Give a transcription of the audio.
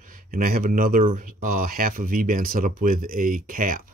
And I have another half a V-band set up with a cap.